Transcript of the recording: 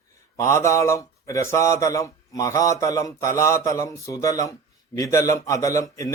പാതാളം, രസാതലം, മഹാതലം, തലാതലം, സുതലം, വിതലം, അതലം.